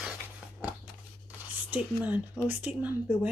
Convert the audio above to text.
Stickman. Oh, Stickman beware.